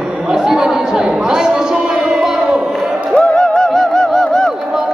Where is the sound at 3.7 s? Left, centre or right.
Centre.